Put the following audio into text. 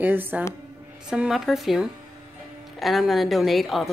Is some of my perfume, and I'm going to donate all the